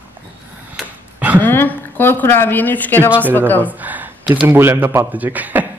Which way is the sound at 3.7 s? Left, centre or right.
Right.